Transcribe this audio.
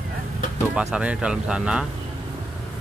Tuh pasarnya di dalam sana.